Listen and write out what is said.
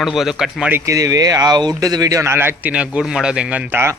ನೋಡ್ಬೋದು, ಕಟ್ ಮಾಡಿ ಇಕ್ಕಿದೀವಿ. ಆ ವುಡ್ಡದ ವಿಡಿಯೋ ನಾಳೆ ಹಾಕ್ತೀನಿ, ಗೂಡು ಮಾಡೋದು ಹೆಂಗಂತ.